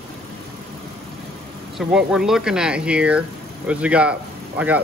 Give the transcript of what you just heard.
So what we're looking at here is I got